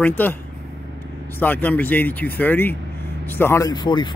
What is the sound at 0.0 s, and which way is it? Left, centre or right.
Speech, centre.